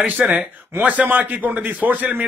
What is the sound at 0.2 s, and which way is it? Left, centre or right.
Speech, centre.